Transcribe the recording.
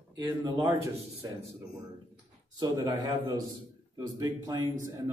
in the largest sense of the word, so that I have those big planes and